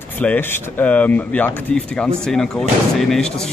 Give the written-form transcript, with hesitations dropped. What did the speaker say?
Geflasht, wie aktiv die ganze Szene und große Szene ist. Das